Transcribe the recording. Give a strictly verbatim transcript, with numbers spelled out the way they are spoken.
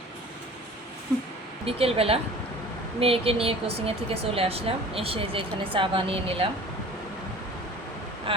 বিকেলবেলা মেয়েকে নিয়ে কোচিংয়ে থেকে চলে আসলাম, এসে যে এখানে চা বানিয়ে নিলাম।